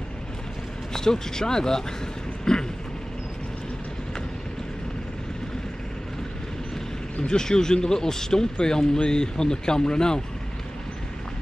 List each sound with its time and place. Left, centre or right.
0.9 s speech: centre
2.5 s vehicle: centre
7.2 s speech: centre